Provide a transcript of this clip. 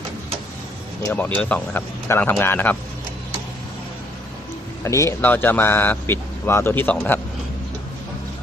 นี่ก็บอกเดียวที่สองนะครับกำลังทำงานนะครับ อันนี้เราจะมาปิดวาล์วตัวที่สองนะครับ